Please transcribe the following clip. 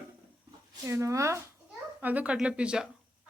ಏನವ ಅದು? ಕಡಲೆ ಬೀಜ.